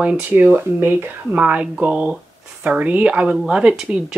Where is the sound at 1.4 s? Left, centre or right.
Right.